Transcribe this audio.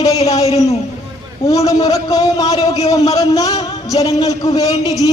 ഇടയിലായിരുന്നു. ഊണും ഉറക്കവും ആരോഗ്യവും മറന്ന ജനങ്ങൾക്കു വേണ്ടി.